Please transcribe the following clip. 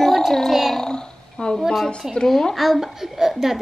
Albastru. Da.